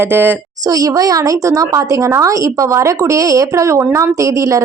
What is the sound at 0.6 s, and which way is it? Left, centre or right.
A woman's voice, right.